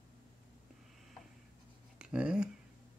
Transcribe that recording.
Okay.